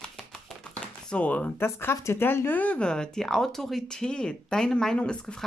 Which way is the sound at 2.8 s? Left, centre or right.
Left.